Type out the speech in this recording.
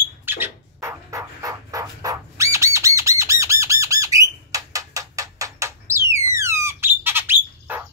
(no speech)